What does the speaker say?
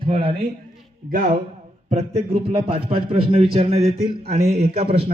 फळ आणि गाव. प्रत्येक ग्रुपला पाच पाच प्रश्न विचारण्यात येतील आणि एका प्रश्न.